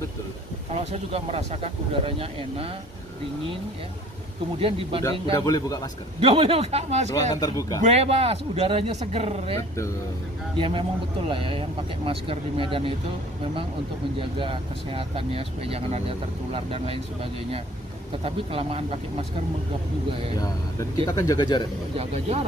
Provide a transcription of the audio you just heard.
Betul. Kalau saya juga merasakan udaranya enak, dingin ya. Kemudian dibandingkan udah boleh buka masker. Udah boleh buka masker. Ruangan terbuka. Bebas, udaranya seger ya. Betul. Ya memang betul lah ya, yang pakai masker di Medan itu memang untuk menjaga kesehatannya supaya jangan ada tertular dan lain sebagainya. Tetapi kelamaan pakai masker megap juga ya. Ya, dan kita kan jaga jarak. Jaga jarak.